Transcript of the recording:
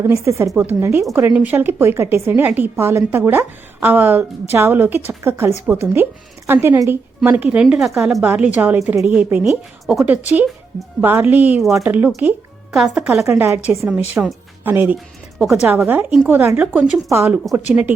మరగనిస్తే సరిపోతుందండి. ఒక 2 నిమిషాలకి పొయ్యి కట్టేసేయండి. అంటే ఈ పాలంతా కూడా ఆ జావలోకి చక్కగా కలిసిపోతుంది. అంతేనండి, మనకి 2 రకాల బార్లీ జావలు అయితే రెడీ అయిపోయినాయి. ఒకటి వచ్చి బార్లీ వాటర్లోకి కాస్త కలకండ యాడ్ చేసిన మిశ్రమం అనేది ఒక జావగా, ఇంకో దాంట్లో కొంచెం పాలు, ఒక చిన్న టీ